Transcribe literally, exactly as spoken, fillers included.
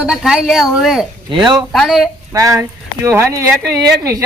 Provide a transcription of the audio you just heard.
તો ખાઈ લે હવે. એવું? તાણે. જોહાની એક એક.